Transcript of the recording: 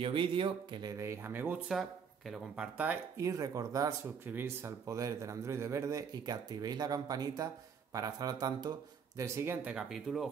Vídeo, que le deis a me gusta, que lo compartáis y recordad suscribirse al Poder del Androide Verde y que activéis la campanita para estar al tanto del siguiente capítulo.